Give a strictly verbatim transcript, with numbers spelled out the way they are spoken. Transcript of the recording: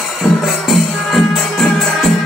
(no speech)